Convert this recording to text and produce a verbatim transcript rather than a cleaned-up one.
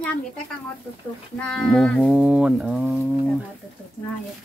Nyami teh kanggo tutupna. Muhun. Oh. Kanggo tutupna ya.